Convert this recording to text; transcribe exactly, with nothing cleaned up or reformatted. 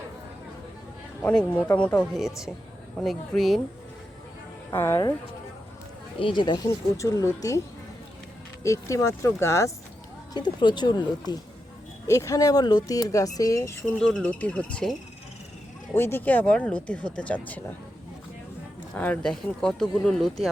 অনেক মোটা মোটাও হয়েছে, অনেক গ্রিন। আর এই যে দেখেন প্রচুর লতি, একটি মাত্র গাছ কিন্তু প্রচুর লতি। এখানে আবার লতির গাছে সুন্দর লতি হচ্ছে, ওইদিকে আবার লতি হতে চাচ্ছে না। আর দেখেন কতগুলো লতি।